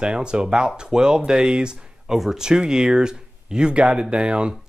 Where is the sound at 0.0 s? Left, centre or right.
Right.